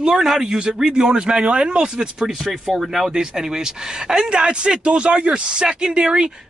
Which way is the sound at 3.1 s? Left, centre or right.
Right.